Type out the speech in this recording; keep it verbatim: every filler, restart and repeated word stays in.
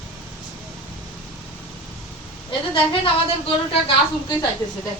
এই যে দেখেন আমাদের গরুটা গাছ উঠতে চাইতেছে, দেখেন।